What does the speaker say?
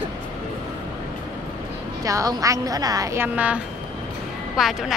Chờ ông anh nữa là em qua chỗ này.